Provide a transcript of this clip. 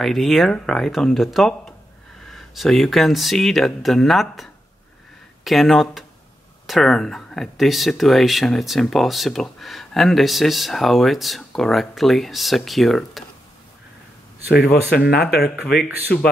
Right here, right on the top. So you can see that the nut cannot turn. At this situation, it's impossible. And this is how it's correctly secured. So it was another quick Tsuba